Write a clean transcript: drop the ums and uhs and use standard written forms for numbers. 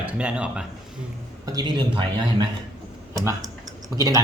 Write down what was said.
ใช้ไม่ได้นึกออกปะ เมื่อกี้พี่ลืมถอยเนี่ยเห็นไหมเห็นปะเมื่อกี้ได้